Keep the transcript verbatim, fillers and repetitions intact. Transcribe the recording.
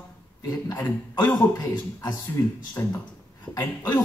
Wir hätten einen europäischen Asylstandard. Ein Euro.